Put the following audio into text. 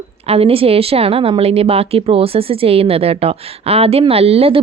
അതിന് ശേഷമാണ് നമ്മളിനി ബാക്കി പ്രോസസ്സ് ചെയ്യുന്നത് കേട്ടോ. ആദ്യം നല്ലത്.